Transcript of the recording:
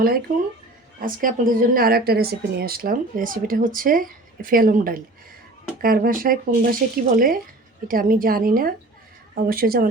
আলাইকুম। আজকে আপনাদের জন্য আর একটা রেসিপি নিয়ে আসলাম। রেসিপিটা হচ্ছে ফেলম ডাল। কার ভাষায় কোন ভাষায় কি বলে এটা আমি জানি না, অবশ্যই।